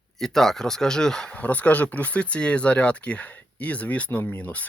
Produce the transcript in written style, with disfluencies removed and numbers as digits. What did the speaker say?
І так, розкажу плюси цієї зарядки і, звісно, мінуси.